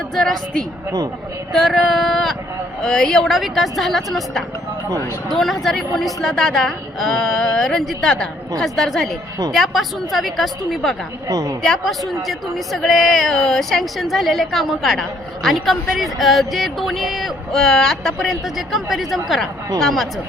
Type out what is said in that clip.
जर असती तर एवढा विकास झालाच नसता. 2019ला दादा, रणजित दादा खासदार झाले, त्यापासूनचा विकास तुम्ही बघा. त्यापासूनचे तुम्ही सगळे सँक्शन झालेले कामं काढा आणि जे दोन्ही आतापर्यंत जे कम्पॅरिझन करा कामाचं.